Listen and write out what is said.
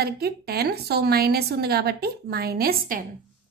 10. So minus ఉంది కాబట్టి -10.